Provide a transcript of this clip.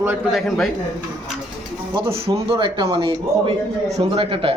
একটু দেখেন ভাই, কত সুন্দর একটা, মানে খুবই সুন্দর একটা।